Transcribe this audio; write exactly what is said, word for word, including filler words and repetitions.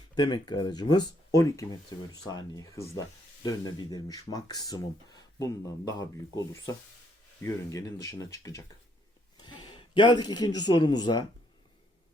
Demek ki aracımız on iki metre bölü saniye hızla dönebilirmiş maksimum. Bundan daha büyük olursa yörüngenin dışına çıkacak. Geldik ikinci sorumuza.